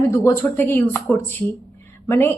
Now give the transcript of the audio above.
আমি 2 বছর থেকে ইউজ করছি, মানে।